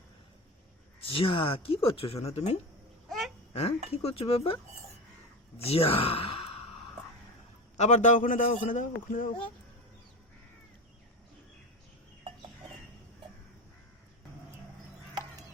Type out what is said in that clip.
যা, কি করছো সোনা তুমি? হ্যাঁ, কি করছো বাবা? যা, আবার দাও, ওখানে দাও, ওখানে দাও, ওখানে দাও।